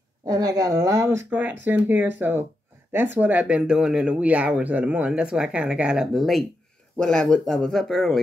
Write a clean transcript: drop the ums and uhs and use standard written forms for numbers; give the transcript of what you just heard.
And I got a lot of scraps in here, so that's what I've been doing in the wee hours of the morning. That's why I kind of got up late. Well, I was up early.